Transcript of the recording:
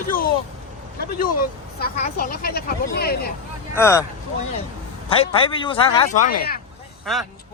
อยู่แล้วไปอยู่สาขา2แล้วใครจะขับรถให้เนี่ย เออ ไผไปอยู่สาขา2นี่ ฮะ